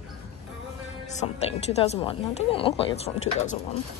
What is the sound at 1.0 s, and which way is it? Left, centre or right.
A woman's voice, centre.